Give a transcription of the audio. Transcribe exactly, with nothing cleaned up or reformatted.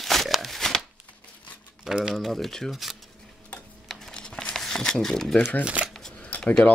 Yeah. Better than the other two. This one's a little different. I got all.